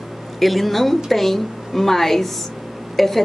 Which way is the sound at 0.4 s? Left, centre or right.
Centre.